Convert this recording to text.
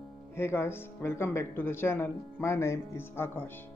Hey guys, welcome back to the channel. My name is Akash.